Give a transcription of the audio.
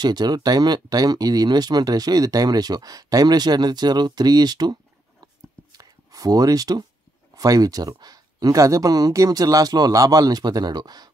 ఇచ్చారు. టైం ఇది investment ratio, ఇది time ratio. Time ratio అనేది ఇచ్చారు 3:4:5 ఇచ్చారు. ఇంకా అదే పని ఇంకేమి ఇచ్చారు లాస్ట్లో? లాభాల నిష్పత్తి అన్నాడు.